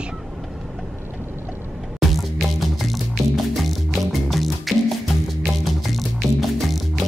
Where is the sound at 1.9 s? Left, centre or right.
Centre.